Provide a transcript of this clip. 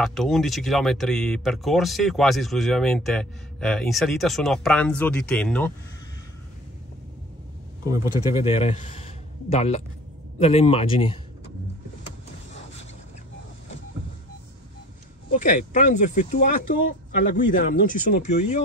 Fatto 11 km percorsi, quasi esclusivamente in salita. Sono a pranzo di Tenno, come potete vedere dalle immagini. Ok, pranzo effettuato, alla guida non ci sono più io.